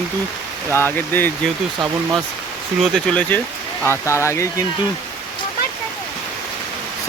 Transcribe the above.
কিন্তু আগের দিন যেহেতু শ্রাবণ মাস শুরু হতে চলেছে, আর তার আগেই কিন্তু।